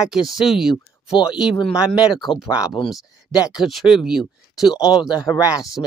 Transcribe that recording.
I can sue you for even my medical problems that contribute to all the harassment.